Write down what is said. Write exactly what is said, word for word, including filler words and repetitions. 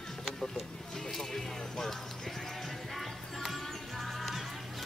Même pas peur.